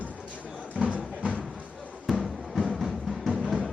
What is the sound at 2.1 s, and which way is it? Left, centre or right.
Music, centre.